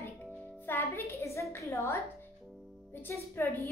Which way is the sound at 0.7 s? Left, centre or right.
Left.